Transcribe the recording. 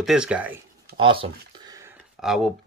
This guy, awesome. I will.